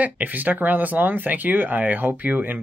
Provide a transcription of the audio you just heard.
If you stuck around this long, thank you. I hope you